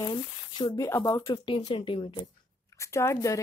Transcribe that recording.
Should be about 15 centimeters. Start the